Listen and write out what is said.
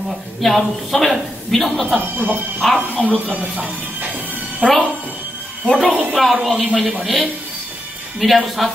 यहाँहरू सबैलाई विनम्रतापूर्वक हार्दिक अनुरोध गर्न चाहन्छु। र फोटोको कुराहरू अघि मैले भने मिडियाको साथ।